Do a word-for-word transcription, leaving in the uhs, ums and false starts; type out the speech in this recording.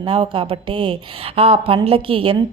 ఉన్నావు కాబట్టి ఆ పండ్లకి ఎంత.